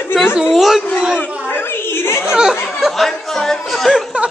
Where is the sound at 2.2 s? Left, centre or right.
Centre.